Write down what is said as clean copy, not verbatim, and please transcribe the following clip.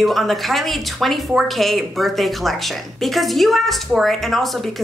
On the Kylie 24K birthday collection. Because you asked for it, and also because